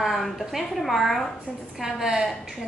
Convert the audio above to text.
The plan for tomorrow, since it's kind of a